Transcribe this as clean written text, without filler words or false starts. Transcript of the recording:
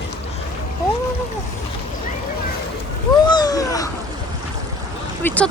오. 우와. 미쳤.